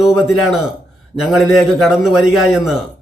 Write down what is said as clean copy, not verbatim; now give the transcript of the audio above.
രൂപത്തിലാണ് ഞങ്ങളിലേക്ക് കടന്നു വരിക എന്ന്.